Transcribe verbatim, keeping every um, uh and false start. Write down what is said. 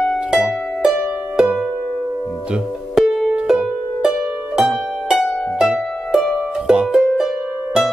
trois, un, deux, trois, un, deux, trois, un.